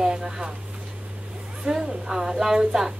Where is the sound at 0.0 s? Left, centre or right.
Right.